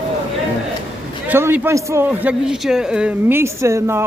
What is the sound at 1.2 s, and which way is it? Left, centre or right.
A man's voice, centre.